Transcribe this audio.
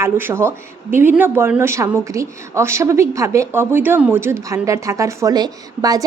আলুসহ বিভিন্ন বর্ণ সামগ্রী অস্বাভাবিকভাবে অবৈধ মজুদ ভাণ্ডার থাকার ফলে বাজার।